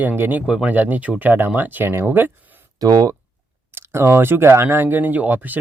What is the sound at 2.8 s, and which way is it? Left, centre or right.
Speech, right.